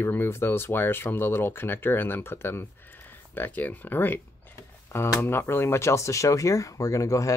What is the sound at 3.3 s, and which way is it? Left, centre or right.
Speech, left.